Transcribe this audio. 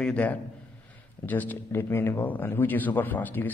You that. Just let me enable, and which is super fast. You